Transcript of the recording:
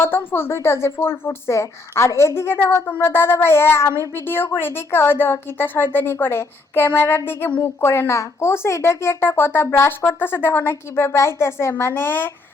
প্রথম ফুল দুইটা যে ফুল ফুটছে। আর এদিকে দেখো তোমরা দাদা ভাই, আমি ভিডিও করি দিকে ওই দেখো কিতা শয়তানি করে, ক্যামেরার দিকে মুখ করে না। কোসে এটা কি একটা কথা, ব্রাশ করতেছে দেখো না কিভাবে আইতেছে, মানে।